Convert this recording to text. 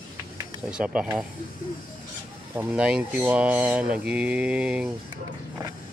So isa pa ha. From 91 naging